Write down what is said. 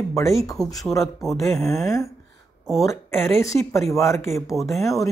बड़े ही खूबसूरत पौधे हैं और एरेसी परिवार के पौधे हैं और।